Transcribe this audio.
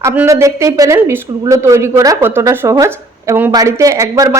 আপনারা দেখতেই পেলেন বিস্কুটগুলো তৈরি করা কতটা সহজ এবং বাড়িতে একবার।